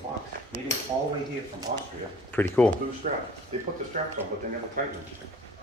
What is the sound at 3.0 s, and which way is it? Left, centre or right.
Speech, right.